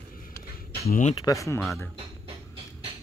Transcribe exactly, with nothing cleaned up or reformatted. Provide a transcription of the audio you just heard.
Muito perfumada.